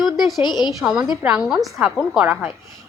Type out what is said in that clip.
উদ্দেশ্যেই এই সমাধি প্রাঙ্গণ স্থাপন করা হয়।